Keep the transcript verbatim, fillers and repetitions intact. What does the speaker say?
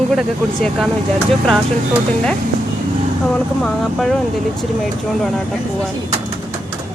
കൂടെ ഒക്കെ കുടിച്ചേക്കാന്ന് വിചാരിച്ചു. പാഷൻ ഫ്രൂട്ടിന്റെ. അവൾക്ക് മാങ്ങാപ്പഴം എന്തെങ്കിലും ഇച്ചിരി മേടിച്ചുകൊണ്ട് വേണം കേട്ടോ പോവാൻ.